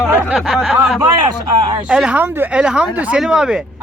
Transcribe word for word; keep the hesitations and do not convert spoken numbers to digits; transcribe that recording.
Bayas. Elhamdü, elhamdü Selim abi.